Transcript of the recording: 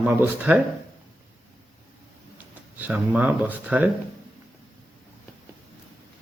সাম্যাবস্থায়।